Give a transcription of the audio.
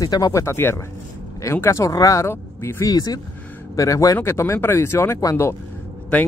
Sistema puesta a tierra. Es un caso raro, difícil, pero es bueno que tomen previsiones cuando tengan.